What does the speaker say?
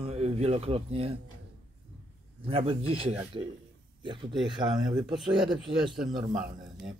Wielokrotnie, nawet dzisiaj, jak tutaj jechałem, ja mówię, po co jadę, przecież ja jestem normalny, nie?